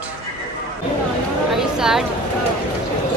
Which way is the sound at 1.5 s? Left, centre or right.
Centre.